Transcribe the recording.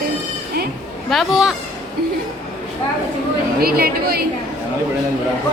വാ, പോവാ. വീട്ടിലോട്ട് പോയി. ഞങ്ങളിവിടെ.